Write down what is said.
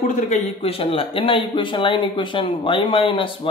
கொடுத்துருக்க ஈக்குவேஷனில் என்ன equation? Line equation y minus.